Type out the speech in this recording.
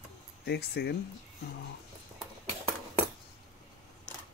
एक सेकंड।